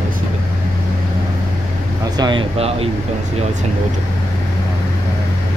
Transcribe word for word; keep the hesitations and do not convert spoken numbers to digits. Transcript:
是的。然后虽然也不知道二一五公司会撑多久。